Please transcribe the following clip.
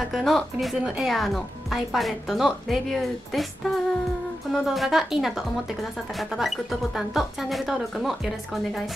のプリズムエアーのアイパレットのレビューでした。この動画がいいなと思ってくださった方はグッドボタンとチャンネル登録もよろしくお願いし